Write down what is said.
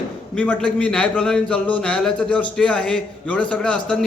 मी म्हटलं की मी न्यायप्रणालीने चाललो, न्यायालयाचा त्यावर स्टे आहे, एवढं सगळं असताना.